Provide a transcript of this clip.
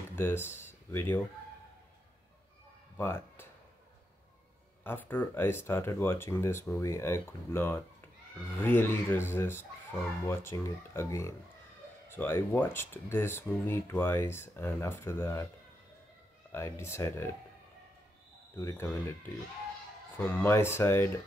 This video, but after I started watching this movie, I could not really resist from watching it again. So I watched this movie twice, and after that I decided to recommend it to you. From my side,